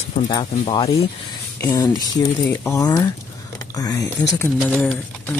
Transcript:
From Bath & Body, and here they are. All right, there's like another, let